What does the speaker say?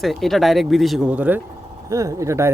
এটা ডাইরেক্ট বিদেশি কবুতরের, হ্যাঁ, এটা ডাইরেক্ট।